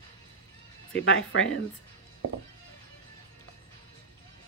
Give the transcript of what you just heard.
Say bye, friends.